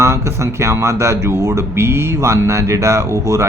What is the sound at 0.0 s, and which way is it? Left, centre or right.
Speech, right.